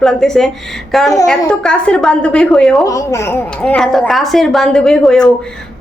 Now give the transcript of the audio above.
লাগতেছে, কারণ এত কাছের বান্ধবী হয়েও।